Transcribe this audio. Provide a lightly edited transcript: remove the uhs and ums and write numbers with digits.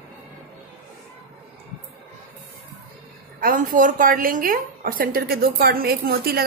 अब हम 4 कॉर्ड लेंगे और सेंटर के 2 कॉर्ड में एक मोती लगा।